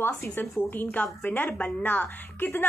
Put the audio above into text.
Season 14 का winner बनना कितना।